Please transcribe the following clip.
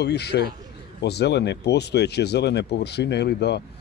Više ozelene postojeće zelene površine ili da